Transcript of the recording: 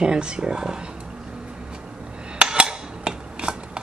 Hands here, but.